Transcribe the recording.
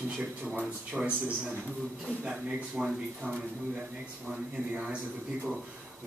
To one's choices and who that makes one become and who that makes one in the eyes of the people.